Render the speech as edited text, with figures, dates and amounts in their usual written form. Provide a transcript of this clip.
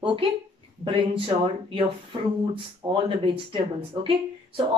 Okay, brinjal, your fruits, all the vegetables. Okay, so